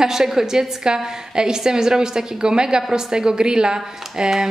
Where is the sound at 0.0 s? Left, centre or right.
Centre.